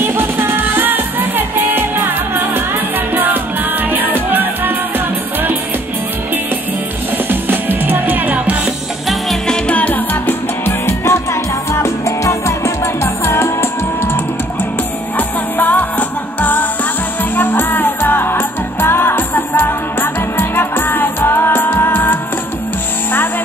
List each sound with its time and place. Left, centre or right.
0.0 s music: right
7.2 s music: right
9.5 s music: left
11.7 s music: left
15.1 s music: left